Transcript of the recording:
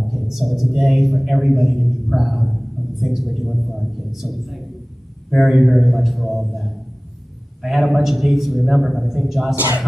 Kids. So it's a day for everybody to be proud of the things we're doing for our kids. So we thank you very, very much for all of that. I had a bunch of dates to remember, but I think Jocelyn